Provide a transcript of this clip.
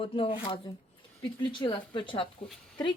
Одного газу. Підключила спочатку 3.